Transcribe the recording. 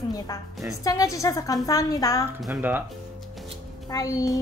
네. 시청해주셔서 감사합니다. 감사합니다. 바이.